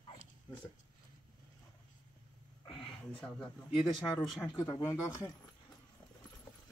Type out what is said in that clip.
یه دشن روشن کن تا برم داخل.